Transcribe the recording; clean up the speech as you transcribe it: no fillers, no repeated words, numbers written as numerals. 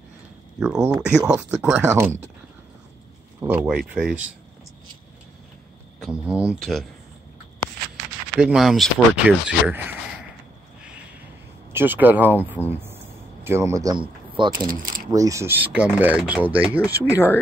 You're all the way off the ground. Hello, Whiteface. Come home to Big Mom's four kids here. Just got home from dealing with them fucking racist scumbags all day. Here, sweetheart.